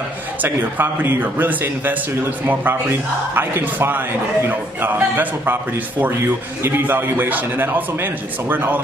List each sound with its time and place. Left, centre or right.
0.4 s a man's voice: right